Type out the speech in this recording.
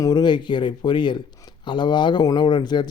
முருங்கைக்கீரை பொரியல் அளவாக உணவுடன் சேர்த்து.